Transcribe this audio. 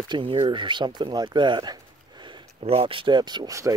15 years or something like that, the rock steps will stay.